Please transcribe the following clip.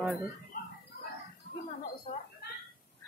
Iki manuk iso.